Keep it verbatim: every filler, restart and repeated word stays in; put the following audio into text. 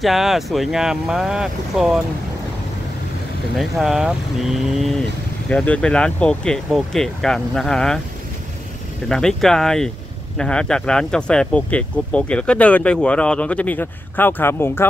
จ้าสวยงามมากทุกคน เห็นไหมครับนี่เดี๋ยวเดินไปร้านโปเกะโปเกะกันนะฮะ เห็นไหมไม่ไกลนะฮะจากร้านกาแฟโปเกะโปเกะแล้วก็เดินไปหัวรอตรงก็จะมีข้าวขาหมูข้าว